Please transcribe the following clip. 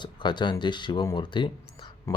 ಖಜಾಂಚಿ ಶಿವಮೂರ್ತಿ.